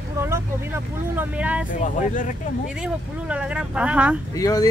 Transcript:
Puro loco, vino Pululo, mira ese. Se bajó y le reclamó. Y dijo Pululo la gran palabra. Ajá. Y yo